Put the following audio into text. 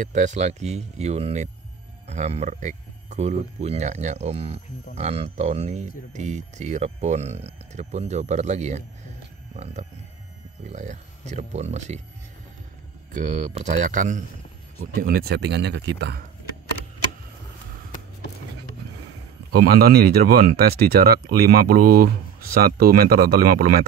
Tes lagi unit Hummer X Gold punyanya Om Antoni di Cirebon. Cirebon Jawa Barat lagi ya. Mantap. Wilayah Cirebon masih kepercayakan unit settingannya ke kita. Om Antoni di Cirebon, tes di jarak 51 meter atau 50 meter.